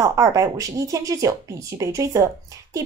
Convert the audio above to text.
到251天之久，必须被追责。第。